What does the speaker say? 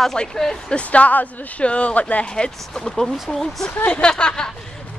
Like the stars of the show, like their heads, not the bums for once.